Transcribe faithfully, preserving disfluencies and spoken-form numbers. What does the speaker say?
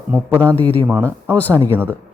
മുപ്പതാം തീയതിയുമാണ് അവസാനിക്കുന്നത്.